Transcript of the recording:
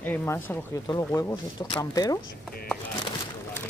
Más ha cogido todos los huevos, estos camperos.